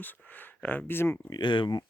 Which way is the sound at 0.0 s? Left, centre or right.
Left.